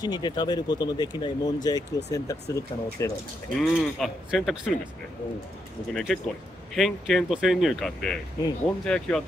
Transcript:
にて食べることのできないもんじゃ焼きを選択する可能性があるね。うん、あ、選択するんですね。僕ね、結構偏見と先入観で、もんじゃ焼きは。